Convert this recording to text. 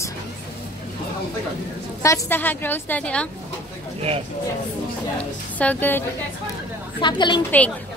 That's the hog roast, Daddy, oh? Yeah. So good. Suckling pig.